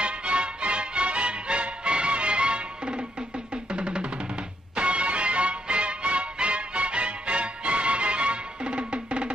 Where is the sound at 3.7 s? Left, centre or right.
Right.